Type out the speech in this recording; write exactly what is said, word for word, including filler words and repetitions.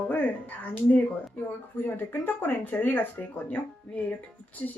잘 안 늙어요. 이거 보시면 되게 끈적거리는 젤리같이 돼 있거든요. 위에 이렇게 붙이시.